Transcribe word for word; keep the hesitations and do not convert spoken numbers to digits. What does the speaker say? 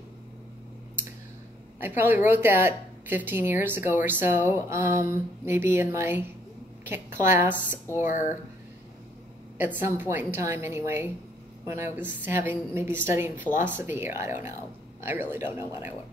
I probably wrote that fifteen years ago or so, um, maybe in my class or at some point in time anyway, when I was having, maybe studying philosophy. I don't know. I really don't know when I